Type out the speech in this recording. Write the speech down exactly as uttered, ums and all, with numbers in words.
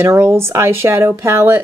Minerals eyeshadow palette.